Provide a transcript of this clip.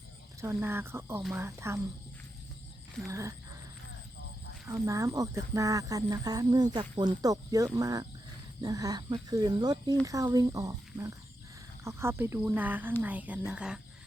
ชาวนาเขาออกมาทำนะคะ เอาน้ำออกจากนากันนะคะ เนื่องจากฝนตกเยอะมากนะคะ เมื่อคืนรถวิ่งเข้าวิ่งออกนะคะ เขาเข้าไปดูนาข้างในกันนะคะ